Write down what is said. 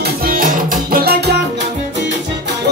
Wala janga.